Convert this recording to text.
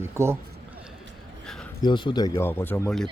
있고 여수대교하고 저 멀리